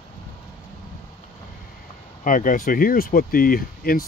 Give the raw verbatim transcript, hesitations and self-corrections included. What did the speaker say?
All right guys, so here's what the inside